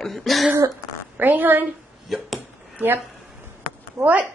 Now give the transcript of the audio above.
Right, hon? Yep. Yep. What?